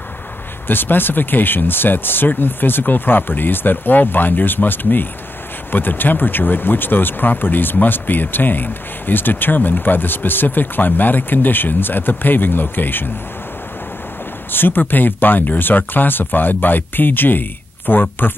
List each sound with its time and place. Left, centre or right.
0.7 s speech: left
14.5 s speech: left